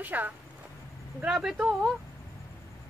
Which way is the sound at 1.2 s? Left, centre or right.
Centre.